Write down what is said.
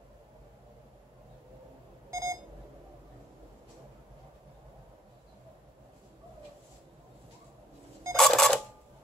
(no speech)